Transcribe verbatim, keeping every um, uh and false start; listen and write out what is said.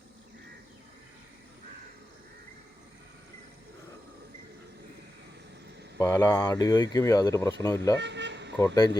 Pala R D ഒയ്ക്കും യാതൊരു പ്രശ്നവുമില്ല. കോട്ടയം.